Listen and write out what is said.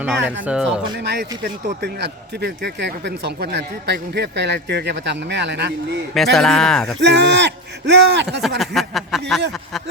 น้องๆแดนเซอร์ สองคนได้ไหมที่เป็นตัวตึงอ่ะที่เป็นแกก็เป็นสองคนอ่ะที่ไปกรุงเทพไปอะไรเจอแกประจำนะแม่อะไรนะ แม่ซาร่ากับ เลิศเลิศนะสวัสดี